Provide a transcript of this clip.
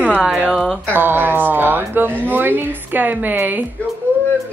Smile. Oh, good morning, Sky May. Good morning.